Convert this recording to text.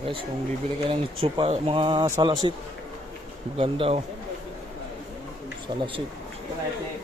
Guys, kung bibili kayo ng sopa, mga salasit. Maganda oh. Salasit.